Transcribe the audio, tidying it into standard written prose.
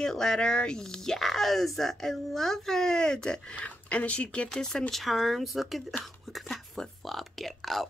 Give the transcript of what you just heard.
Letter. Yes, I love it. And then she gifted some charms. Look at that flip-flop. Get out.